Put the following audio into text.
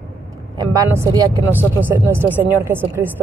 En vano sería que nosotros, nuestro Señor Jesucristo,